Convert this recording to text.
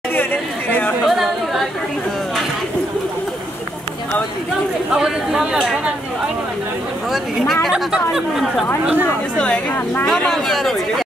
हो नि।